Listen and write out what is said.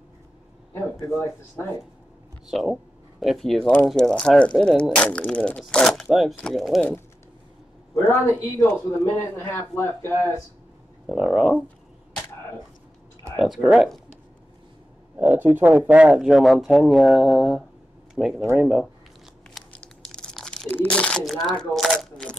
Yeah, but people like to snipe. So, as long as you have a higher bid in, and even if a sniper snipes, you're going to win. We're on the Eagles with a minute and a half left, guys. Am I wrong? That's correct. 225, Joe Montana, making the rainbow. The Eagles cannot go less than the